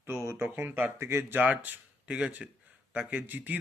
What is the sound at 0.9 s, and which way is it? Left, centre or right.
Speech, right.